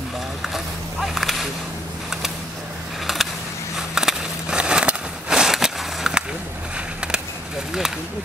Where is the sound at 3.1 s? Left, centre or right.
Centre.